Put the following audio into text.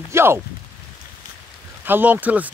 Yo, how long till it's